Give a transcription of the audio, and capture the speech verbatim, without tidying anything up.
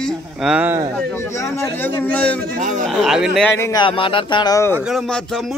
అవి ఉన్నాయని ఇంకా మాట్లాడతాడు. అక్కడ మా తమ్ముడు.